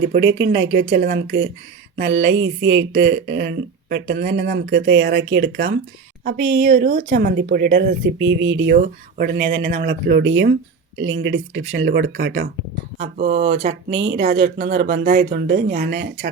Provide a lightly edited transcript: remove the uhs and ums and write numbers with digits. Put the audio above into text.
പൊടിയൊക്കെ ഉണ്ടാക്കി വെച്ചാൽ നമുക്ക് നല്ല ഈസി ആയിട്ട് പെട്ടെന്ന് തന്നെ നമുക്ക് തയ്യാറാക്കിയെടുക്കാം. അപ്പോൾ ഈ ഒരു ചമ്മന്തിപ്പൊടിയുടെ റെസിപ്പി വീഡിയോ ഉടനെ തന്നെ നമ്മൾ അപ്ലോഡ് ചെയ്യും. ലിങ്ക് ഡിസ്ക്രിപ്ഷനിൽ കൊടുക്കാം കേട്ടോ. അപ്പോൾ ചട്നി രാജേട്ടന് നിർബന്ധമായതുകൊണ്ട് ഞാൻ